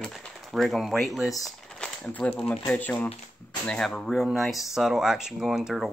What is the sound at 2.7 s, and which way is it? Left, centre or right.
Speech, left.